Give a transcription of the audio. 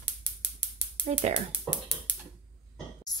Right there.